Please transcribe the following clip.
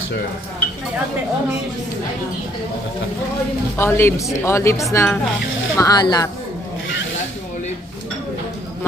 Sir. Olives. Olives na maalat.